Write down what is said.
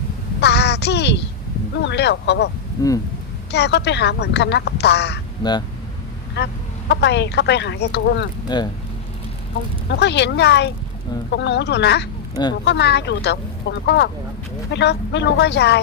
ตาที่นู่นแล้วเขาบอก อืม ยายก็ไปหาเหมือนกันนะกับตา นะ ครับก็ไปหายายทุม เออ หนูก็เห็นยาย เออ ของหนูอยู่นะ เออ หนูก็มาอยู่แต่ผมก็ไม่รู้ว่ายาย